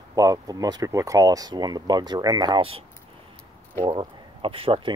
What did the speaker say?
Well, most people would call us when the bugs are in the house or obstructing.